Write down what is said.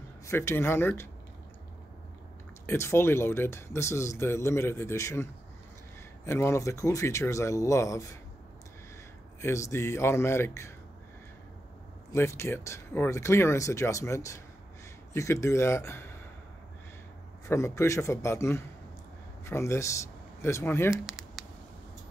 1500. It's fully loaded. This is the limited edition. And one of the cool features I love is the automatic lift kit or the clearance adjustment. You could do that from a push of a button from this one here.